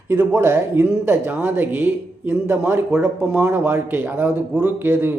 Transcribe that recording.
இதுபோல் இந்த ஜாதகி இந்த மாதிரி குழப்பமான வாழ்க்கை, அதாவது குரு கேது.